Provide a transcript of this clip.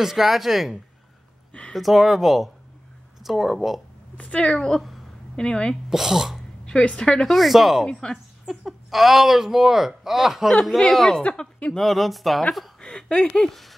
Scratching. It's horrible. It's horrible. It's terrible. Anyway, should we start over? So, oh, there's more. Oh, no. Okay, we're stopping. No, don't stop. Okay.